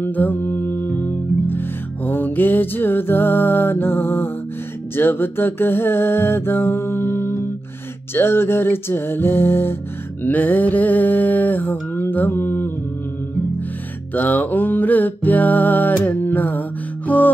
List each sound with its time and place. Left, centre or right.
0.0 s music: left
10.2 s music: left
14.1 s music: left